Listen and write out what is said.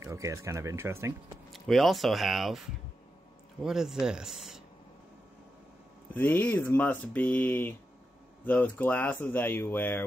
Okay, that's kind of interesting. We also have, what is this? These must be those glasses that you wear.